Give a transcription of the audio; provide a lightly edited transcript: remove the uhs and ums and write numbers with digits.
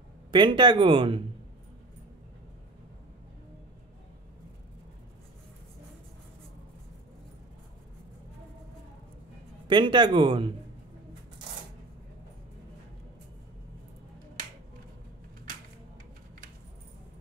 Pentagon, pentagon.